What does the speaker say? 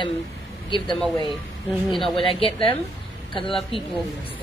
Give them away. You know, when I get them, because a lot of people.